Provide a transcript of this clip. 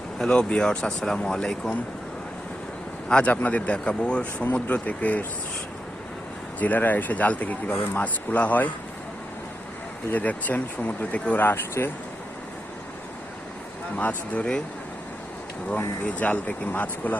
Hello viewers, আসসালামু আলাইকুম। আজ আপনাদের দেখাবো সমুদ্র থেকে জেলেরা এসে জাল থেকে কিভাবে মাছ তোলা হয়। এই যে দেখছেন, সমুদ্র থেকে ওরা আসছে মাছ ধরে এবং এই জাল থেকে মাছ তোলা।